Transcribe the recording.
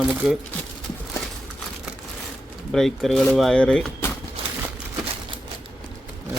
നമുക്ക് ബ്രേക്കറുകൾ, വയറ്.